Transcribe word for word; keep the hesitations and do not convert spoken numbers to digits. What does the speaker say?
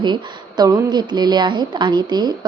तळून घेतलेले आहेत आणि ते.